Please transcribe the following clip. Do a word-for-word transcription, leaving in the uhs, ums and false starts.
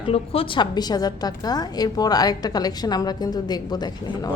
এক লক্ষ ছাব্বিশ হাজার টাকা। এরপর আরেকটা কালেকশন আমরা কিন্তু দেখবো। দেখেন এখানে।